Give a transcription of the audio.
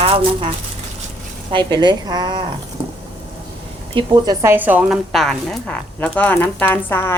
าวนะคะ ใส่ไปเลยค่ะ พี่ปูจะใส่ซองน้ำตาลนะคะแล้วก็น้ำตาลทราย